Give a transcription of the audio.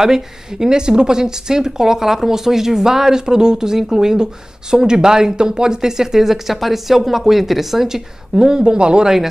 E nesse grupo a gente sempre coloca lá promoções de vários produtos, incluindo soundbar, então pode ter certeza que se aparecer alguma coisa interessante, num bom valor aí.